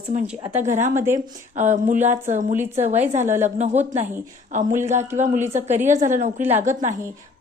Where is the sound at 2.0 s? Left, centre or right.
Right.